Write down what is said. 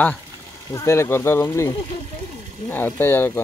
Ah, usted le cortó el ombligo. Ah, usted ya le cortó.